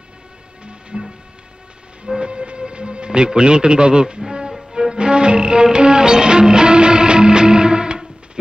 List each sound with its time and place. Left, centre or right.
0.7 s music: right
2.1 s music: right